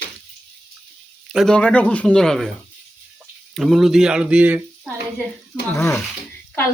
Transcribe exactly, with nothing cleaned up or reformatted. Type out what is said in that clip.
এই তরকারিটা খুব সুন্দর হবে, মুলো দিয়ে আলু দিয়ে। আর এই যে হ্যাঁ। কাল।